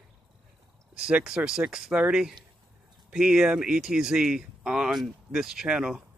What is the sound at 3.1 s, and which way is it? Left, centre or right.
Speech, centre.